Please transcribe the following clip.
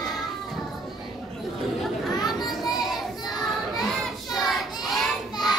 I'm a little snowman, short and fat.